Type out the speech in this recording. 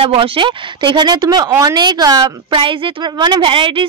বসে। তো এখানে তুমি অনেক প্রাইসে তোমার মানে ভ্যারাইটিস।